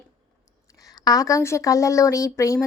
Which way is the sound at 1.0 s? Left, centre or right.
Left.